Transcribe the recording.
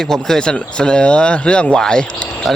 ผมเคยเสนอเรื่องหวาย